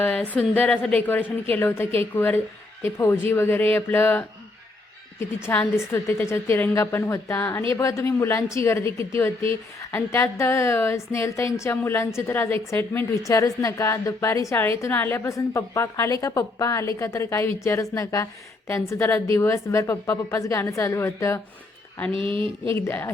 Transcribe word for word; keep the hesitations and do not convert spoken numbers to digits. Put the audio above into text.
सुंदर असं डेकोरेशन केलं होतं केकवर. ते फौजी वगैरे आपलं किती छान दिसत होते, त्याच्यावर तिरंगा पण होता. आणि हे बघा तुम्ही, मुलांची गर्दी किती होती. आणि त्यात स्नेहलताईंच्या मुलांचे तर आज एक्साइटमेंट विचारूच नका. दुपारी शाळेतून आल्यापासून पप्पा आले का, पप्पा आले का, तर काही विचारूच नका. त्यांचं तर आज दिवसभर पप्पा पप्पाच गाणं चालू होतं. आणि एक.